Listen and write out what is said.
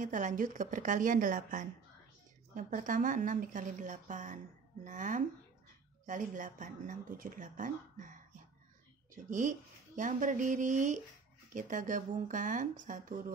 Kita lanjut ke perkalian 8. Yang pertama 6 dikali 8. 6 kali 8, 6, 7, 8. Nah, ya. Jadi yang berdiri kita gabungkan 1, 2,